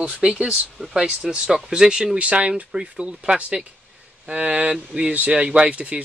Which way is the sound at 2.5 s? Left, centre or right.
Centre.